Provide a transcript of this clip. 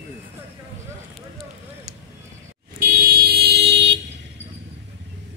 (no speech)